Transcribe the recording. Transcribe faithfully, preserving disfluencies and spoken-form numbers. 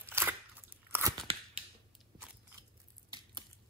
(no speech)